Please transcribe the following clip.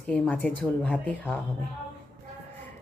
মাছের ঝোল ভাতই খাওয়া হবে।